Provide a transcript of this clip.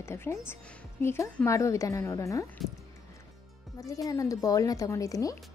Friends, ಈಗ ಮಾಡುವ ವಿಧಾನ ನೋಡೋಣ. ಮೊದಲಿಗೆ ನಾನೊಂದು ಬೌಲ್ನ ತಗೊಂಡಿದ್ದೀನಿ.